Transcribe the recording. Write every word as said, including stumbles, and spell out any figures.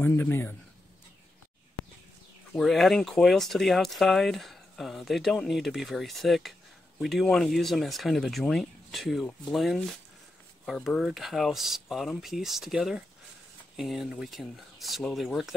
Blend them in. We're adding coils to the outside. Uh, they don't need to be very thick. We do want to use them as kind of a joint to blend our birdhouse bottom piece together, and we can slowly work that.